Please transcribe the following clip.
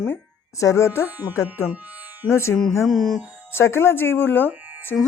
సర్వత ముఖత్వం. నృసింహం సకల జీవుల్లో సింహ.